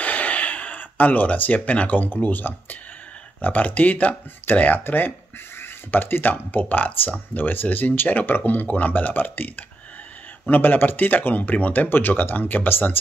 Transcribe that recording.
Allora, si è appena conclusa la partita, 3-3, partita un po' pazza, devo essere sincero, però comunque una bella partita. Una bella partita con un primo tempo giocata anche abbastanza.